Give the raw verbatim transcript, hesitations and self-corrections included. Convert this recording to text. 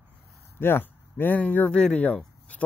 Yeah, the end of your video.